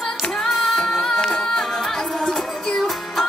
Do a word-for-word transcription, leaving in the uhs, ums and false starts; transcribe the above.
To you.